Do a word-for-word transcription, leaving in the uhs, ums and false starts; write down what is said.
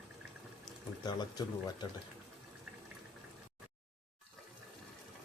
തിളച്ചൊന്ന് വറ്റട്ടെ.